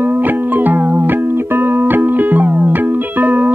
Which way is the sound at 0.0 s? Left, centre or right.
Right.